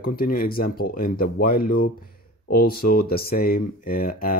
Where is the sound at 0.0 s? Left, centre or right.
Left.